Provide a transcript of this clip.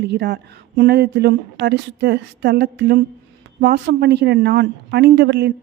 சொல்கிறார். உன்னதத்திலும் பரிசுத்த ஸ்தலத்திலும் வாசம் பண்ணுகிற நான் பணிந்தவர்களின்.